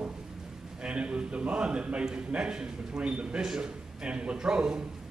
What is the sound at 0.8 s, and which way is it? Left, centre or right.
A man's voice, right.